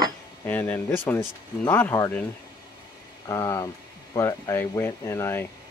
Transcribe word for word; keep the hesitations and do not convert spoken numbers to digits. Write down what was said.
And then this one is not hardened, um, but I went and I